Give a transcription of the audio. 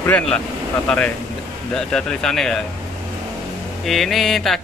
Brand lah rotornya, tidak ada tulisannya ya. Ini.